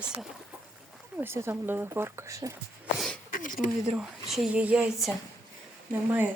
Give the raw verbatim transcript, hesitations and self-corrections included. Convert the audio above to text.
Ось я там до парка ще. Візьму відро. Ще є яйця. Немає.